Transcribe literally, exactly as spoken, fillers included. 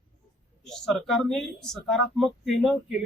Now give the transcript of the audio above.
सरकारने सकारात्मकतेनं केले.